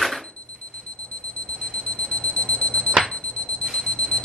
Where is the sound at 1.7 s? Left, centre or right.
Left.